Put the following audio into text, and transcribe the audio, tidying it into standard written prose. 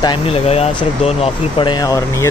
Time नहीं लगा यार, सिर्फ दो नवाफिल पढ़े हैं और नियत।